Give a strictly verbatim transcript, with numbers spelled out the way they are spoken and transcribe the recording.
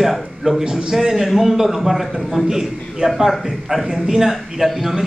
Lo que sucede en el mundo nos va a repercutir. Y aparte, Argentina y Latinoamérica.